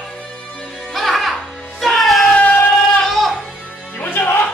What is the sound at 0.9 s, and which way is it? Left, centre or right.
Music, centre.